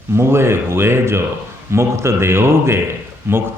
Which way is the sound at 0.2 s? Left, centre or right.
Right.